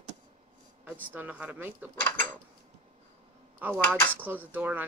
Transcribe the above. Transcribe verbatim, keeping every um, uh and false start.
I just don't know how to make the book, though. Oh, wow, I just closed the door and I